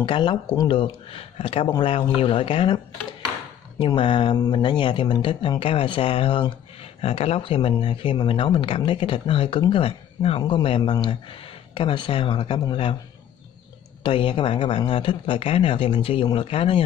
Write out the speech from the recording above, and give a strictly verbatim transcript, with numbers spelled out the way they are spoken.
Cá lóc cũng được, à, cá bông lau, nhiều loại cá lắm. Nhưng mà mình ở nhà thì mình thích ăn cá ba sa hơn. À, cá lóc thì mình khi mà mình nấu mình cảm thấy cái thịt nó hơi cứng các bạn, nó không có mềm bằng cá ba sa hoặc là cá bông lau. Tùy nha các bạn, các bạn thích loại cá nào thì mình sử dụng loại cá đó nha.